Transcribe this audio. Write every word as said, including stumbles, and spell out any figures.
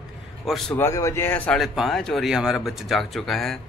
और सुबह के बजे है साढ़े पाँच और ये हमारा बच्चा जाग चुका है।